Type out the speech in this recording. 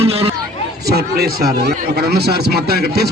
Sir please sir, అక్కడ ఉన్న sirs మొత్తం ఇక్కడ.